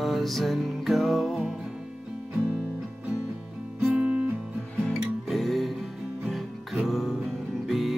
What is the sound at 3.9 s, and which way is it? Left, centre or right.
Music, right.